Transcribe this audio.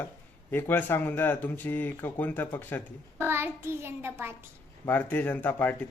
एक वेळ सांगून द्या, तुमची कोणत्या पक्षात आहे? भारतीय जनता पार्टी. भारतीय जनता पार्टी.